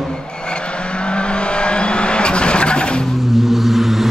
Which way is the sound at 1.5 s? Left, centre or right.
Left.